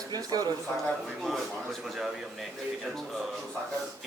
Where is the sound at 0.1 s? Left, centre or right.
Right.